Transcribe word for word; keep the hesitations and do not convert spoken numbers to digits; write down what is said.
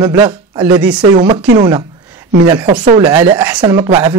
المبلغ الذي سيمكننا من الحصول على أحسن مطبعة.